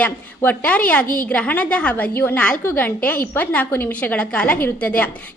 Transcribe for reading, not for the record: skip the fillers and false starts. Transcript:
ಒಟ್ಟಾರೆಯಾಗಿ ಈ ಗ್ರಹಣದ ಅವಧಿಯು 4 ಗಂಟೆ 24 ನಿಮಿಷಗಳ ಕಾಲ ಇರುತ್ತದೆ.